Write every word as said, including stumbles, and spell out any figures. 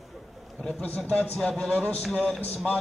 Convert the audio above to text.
Reprezentacija Bjelorusije smanjuje.